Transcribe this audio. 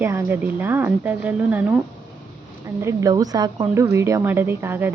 ಆಗೋದಿಲ್ಲ. ಅಂಥದ್ರಲ್ಲೂ ನಾನು ಅಂದರೆ ಗ್ಲೌಸ್ ಹಾಕ್ಕೊಂಡು ವೀಡಿಯೋ ಮಾಡೋದಕ್ಕೆ ಆಗೋದಿಲ್ಲ.